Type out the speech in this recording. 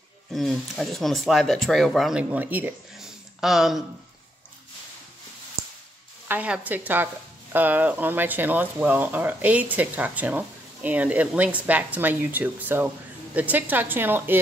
I just want to slide that tray over. I don't even want to eat it. I have TikTok on my channel as well, or a TikTok channel, and it links back to my YouTube. So the TikTok channel